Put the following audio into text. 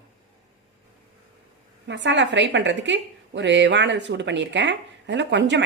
Masala fry பண்ணுறதுக்கு ஒரு வானல் சூடு பண்ணியிருக்கேன். அதில் கொஞ்சம்